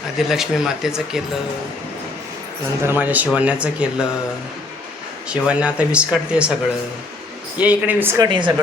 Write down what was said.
आधी लक्ष्मी मातेचं केलं, नंतर माझ्या शिवण्याचं केलं. शिवण्या आता विस्कटते सगळं. ये इकडे, विस्कट हे सगळं.